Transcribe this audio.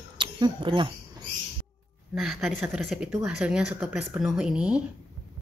Renyah. Nah, tadi satu resep itu hasilnya setoples penuh ini.